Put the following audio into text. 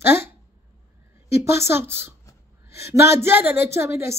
Eh? E pass out. Now there that they try me they.